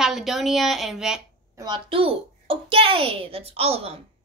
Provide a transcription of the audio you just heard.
Caledonia, and Vanuatu. Okay, that's all of them.